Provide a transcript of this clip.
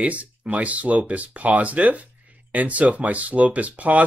My slope is positive, and so if my slope is positive,